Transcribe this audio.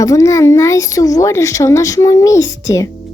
Вона найсуворіша в нашому місті.